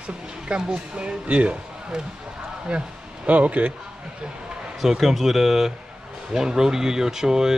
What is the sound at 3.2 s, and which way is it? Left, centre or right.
Speech, right.